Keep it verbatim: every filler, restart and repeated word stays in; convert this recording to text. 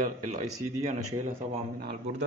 ال IC دي أنا شايلها طبعا من على البوردة.